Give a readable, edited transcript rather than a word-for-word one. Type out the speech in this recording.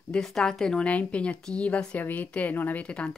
D'estate non è impegnativa se non avete tante.